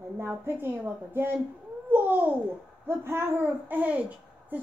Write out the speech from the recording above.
And now picking him up again. Whoa! The power of Edge to